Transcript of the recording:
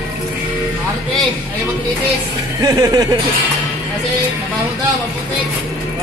Arte, ayaw maglinis. Kasi mabaho daw, maputik.